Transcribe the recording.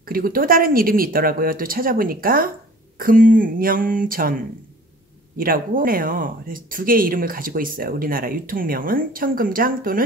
그리고 또 다른 이름이 있더라고요. 또 찾아보니까 금령전이라고 해요. 그래서 두 개의 이름을 가지고 있어요. 우리나라 유통명은 천금장 또는